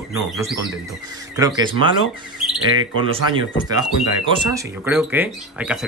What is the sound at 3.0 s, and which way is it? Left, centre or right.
Speech, centre.